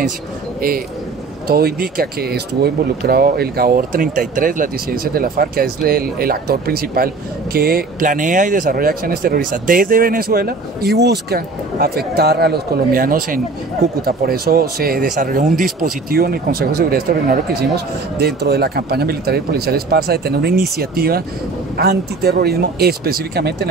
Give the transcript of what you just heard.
Todo indica que estuvo involucrado el GAOR 33, las disidencias de la FARC, que es el actor principal que planea y desarrolla acciones terroristas desde Venezuela y busca afectar a los colombianos en Cúcuta. Por eso se desarrolló un dispositivo en el Consejo de Seguridad Extraordinario que hicimos dentro de la campaña militar y policial Esparza, de tener una iniciativa antiterrorismo específicamente.